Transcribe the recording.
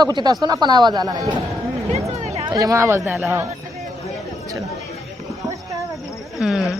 कुचित असतो ना, पण आवाज आला नाही तिला, त्याच्यामुळे आवाज नाही आला. हो, चलो.